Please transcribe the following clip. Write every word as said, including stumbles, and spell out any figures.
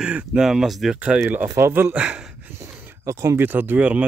نعم أصدقائي الأفاضل، أقوم بتدوير.